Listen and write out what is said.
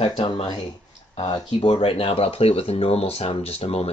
Effect on my keyboard right now, but I'll play it with a normal sound in just a moment.